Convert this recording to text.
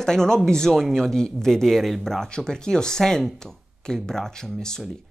Io non ho bisogno di vedere il braccio perché io sento che il braccio è messo lì.